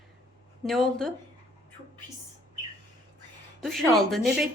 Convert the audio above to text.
Ne oldu? Çok pis. Duş aldı. Ne